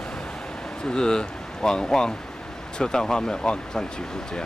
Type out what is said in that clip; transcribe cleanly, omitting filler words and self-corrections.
这是往车站方面望上去是这样。